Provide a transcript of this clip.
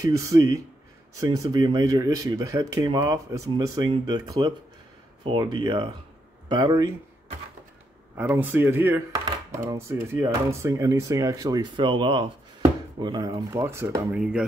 QC seems to be a major issue. The head came off. It's missing the clip for the battery. I don't see it here. I don't see it here. I don't think anything actually fell off when I unbox it. I mean, you guys